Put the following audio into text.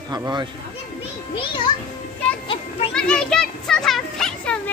That right.